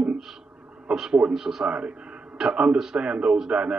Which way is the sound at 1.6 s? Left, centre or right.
Right.